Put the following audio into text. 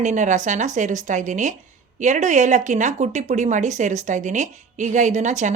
ಹಣ್ಣಿನ ರಸನ ಸೇರಿಸ್ತಾ ಇದ್ದೀನಿ. 2 ಏಲಕ್ಕಿನ ಕುಟ್ಟಿ ಪುಡಿ ಮಾಡಿ ಸೇರಿಸ್ತಾ ಇದ್ದೀನಿ. ಈಗ ಇದನ್ನು ಚೆನ್ನಾಗಿ.